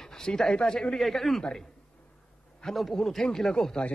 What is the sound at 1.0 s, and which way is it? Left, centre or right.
Speech, centre.